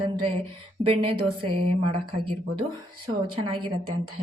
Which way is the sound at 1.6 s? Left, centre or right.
Right.